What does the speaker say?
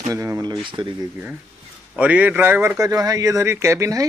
इसमें जो है मतलब इस तरीके की है। और ये ड्राइवर का जो है ये इधर ये कैबिन है।